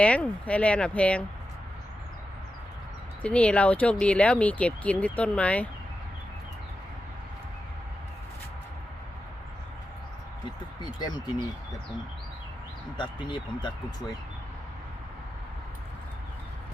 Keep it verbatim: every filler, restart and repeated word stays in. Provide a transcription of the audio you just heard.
งไทยแลนด์อะแพง ที่นี่เราโชคดีแล้วมีเก็บกินที่ต้นไม้ มีทุกปีเต็มที่นี่แต่ผม ตัดที่นี่ผมตัดผู้ช่วย